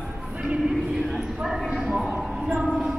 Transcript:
Veuillez vérifier soigneusement l'identité.